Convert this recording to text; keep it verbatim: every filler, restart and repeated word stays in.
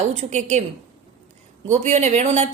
ગાઉં છું કે કેમ? ગોપીઓને વેણુનાદ.